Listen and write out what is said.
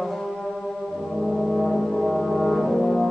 (no speech)